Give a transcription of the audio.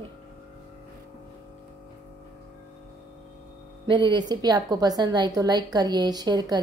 मेरी रेसिपी आपको पसंद आई तो लाइक करिए, शेयर करिए।